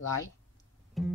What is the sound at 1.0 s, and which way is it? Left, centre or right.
Music, centre.